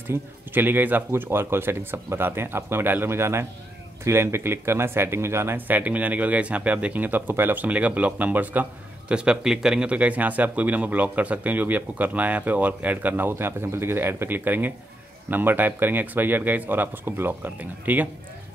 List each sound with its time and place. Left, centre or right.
0.1 s speech: right
9.1 s speech: centre